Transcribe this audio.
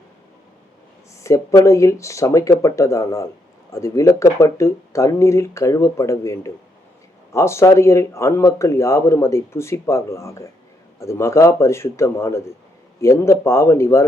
செப்பனையில் சமைக்கப்பட்டதானால் அது விலக்கப்பட்டு தண்ணீரில் கழுவப்பட வேண்டும். ஆசாரியரில் ஆண்மக்கள் யாவரும் அதை புசிப்பார்களாக. அது மகா பரிசுத்தமானது. எந்த பாவ நிவாரண.